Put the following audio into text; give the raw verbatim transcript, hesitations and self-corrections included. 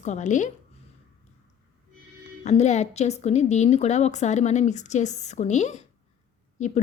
అందులో యాడ్ చేసుకుని దీన్ని కూడా ఒకసారి మనం మిక్స్ చేసుకుని ఇప్పుడు.